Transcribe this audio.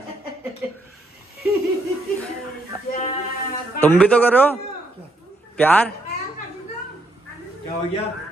तुम भी तो करो प्यार। क्या हो गया?